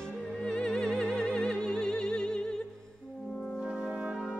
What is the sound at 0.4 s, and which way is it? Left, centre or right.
Music, centre.